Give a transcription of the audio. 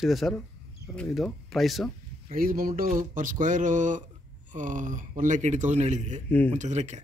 ಇದೆ ಸರ್ ಇದು price? Price ಬಂದ್ಬಿಟ್ಟು ಪರ್ ಸ್ಕ್ವೇರ್ 1,80,000 ಹೇಳಿದ್ವಿ ಒಂದು ಚದರಕ್ಕೆ.